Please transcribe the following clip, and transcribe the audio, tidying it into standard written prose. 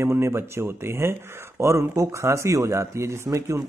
मुन्ने बच्चे होते हैं और उनको खांसी हो जाती है, जिसमें कि उनको।